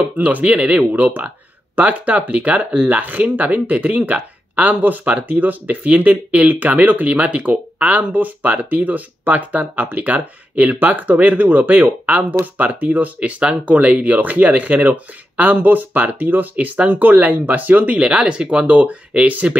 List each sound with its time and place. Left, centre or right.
0.2 s speech: right
17.9 s speech: centre